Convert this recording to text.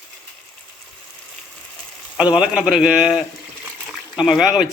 அது வதக்கின பிறகு நம்ம வேக வச்ச.